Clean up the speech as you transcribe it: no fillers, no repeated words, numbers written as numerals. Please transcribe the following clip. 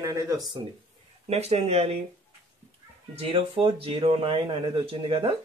అనేది వస్తుంది. నెక్స్ట్ ఏం చేయాలి? 0409 అనేది వచ్చింది కదా.